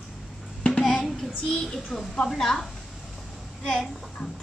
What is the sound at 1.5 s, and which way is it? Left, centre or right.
A woman's voice, centre.